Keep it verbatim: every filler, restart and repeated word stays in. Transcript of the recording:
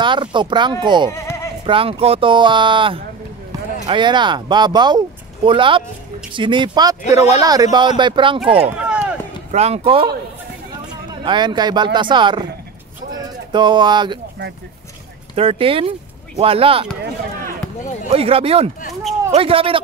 To Franco. Franco to uh, ayan na, Babaw, pull up, sinipat pero wala, rebound by Franco. Franco, ayan kay Baltasar. To uh, thirteen, wala. Uy, grabe yun. Uy, grabe na.